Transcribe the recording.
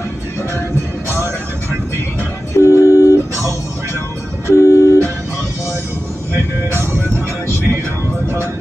Bharat.